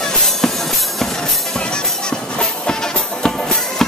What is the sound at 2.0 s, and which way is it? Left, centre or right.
Music, centre.